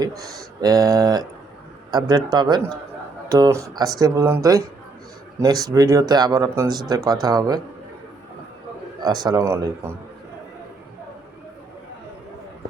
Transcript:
Update পাবেন। তো আজকে পর্যন্তই, নেক্সট ভিডিওতে আবার আপনাদের সাথে কথা হবে। আসসালামু আলাইকুম।